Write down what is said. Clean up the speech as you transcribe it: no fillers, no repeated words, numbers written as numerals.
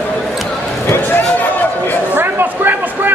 Scramble, scramble, scramble.